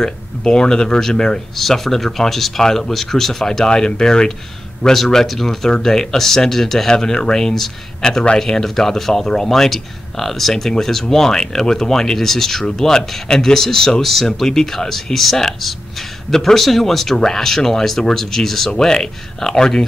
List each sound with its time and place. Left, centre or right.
0.0 s speech: left
1.6 s speech: centre
4.9 s speech: centre